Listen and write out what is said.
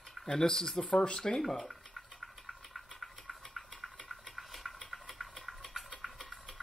And this is the first steam up.